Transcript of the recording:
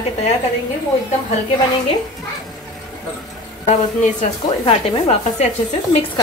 के तैयार करेंगे वो एकदम हल्के बनेंगे। अब अपने इस रस को इस आटे में वापस से अच्छे से मिक्स कर।